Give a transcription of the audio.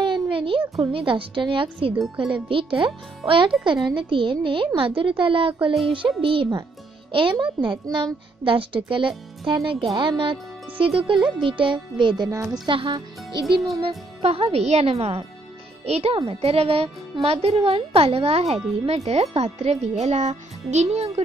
වැනි කෘමි දෂ්ටනයක් සිදු කළ විට ඔයාට කරන්න තියෙන්නේ මදුරු තලා කොළ යුෂ බීමත්. එහෙමත් නැත්නම් දෂ්ට කළ තැන ගෑමත් සිදු කළ විට වේදනාව සහ ඉදිමුම පහ වී යනවා. ඊට අමතරව මදුරුවන් පලවා හැරීමට පත්‍ර වියලා ගිනි අඟුරු.